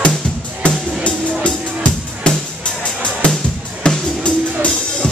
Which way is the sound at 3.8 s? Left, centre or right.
Left.